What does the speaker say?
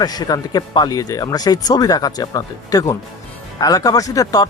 সেখান থেকে পালিয়ে যায়। আমরা সেই ছবি দেখাচ্ছি আপনাদের, দেখুন। এলাকাবাসীদের।